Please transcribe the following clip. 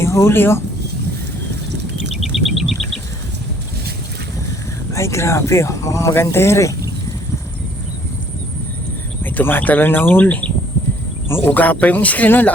Huli oh. Ay grabe oh, mukhang maganda eh. May tumatalon na huli. Umuuga pa yung screen oh.